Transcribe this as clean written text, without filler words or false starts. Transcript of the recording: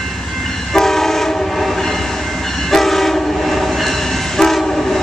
(no speech)